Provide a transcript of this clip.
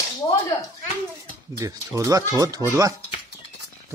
دِس تھوٚد وۄتھ، تھوٚد، تھوٚد وۄتھ۔